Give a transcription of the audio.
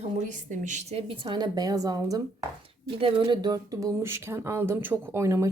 Hamuru istemişti. Bir tane beyaz aldım. Bir de böyle dörtlü bulmuşken aldım. Çok oynama.